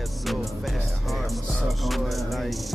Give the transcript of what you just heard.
So fat, heart I'ma suck on that.